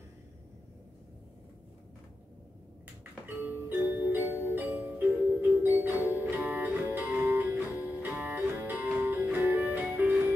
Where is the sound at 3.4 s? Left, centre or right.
Right.